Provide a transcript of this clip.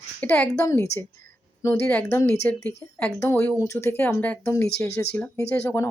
এটা একদম নিচে, নদীর একদম নিচের দিকে, একদম ওই উঁচু থেকে আমরা একদম নিচে এসেছিলাম। নিচে এসে ওখানে।